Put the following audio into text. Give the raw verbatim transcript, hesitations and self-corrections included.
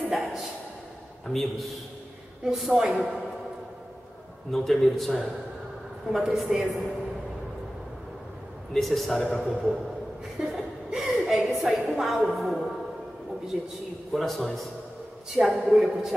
Cidade. Amigos. Um sonho. Não ter medo de sonhar. Uma tristeza. Necessária para compor. É isso aí, um alvo, um objetivo. Corações. Thiago Bruglia por Thiago.